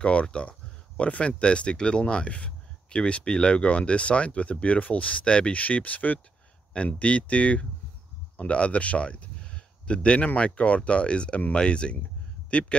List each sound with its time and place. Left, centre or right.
0.0 s speech: left
5.6 s speech: left